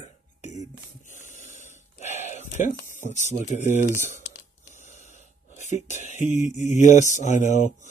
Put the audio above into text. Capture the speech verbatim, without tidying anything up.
Dude. Okay, let's look at his feet. He, yes, I know.